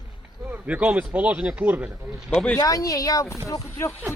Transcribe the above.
В якомусь положенні курвеля. Бабичка. Я не, я в трьох.